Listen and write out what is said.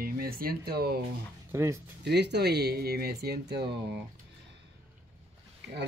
Me siento triste. Triste y me siento.